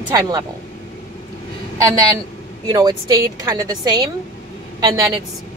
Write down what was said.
Time level. And then, you know, it stayed kind of the same. And then it's